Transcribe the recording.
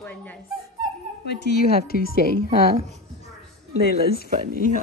Goodness. What do you have to say, huh? Layla's funny, huh?